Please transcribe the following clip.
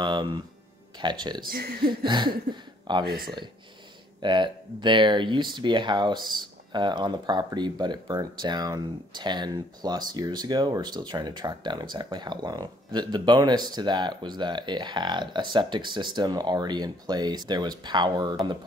Catches, obviously. That there used to be a house on the property, but it burnt down 10 plus years ago. We're still trying to track down exactly how long. The bonus to that was that it had a septic system already in place. There was power on the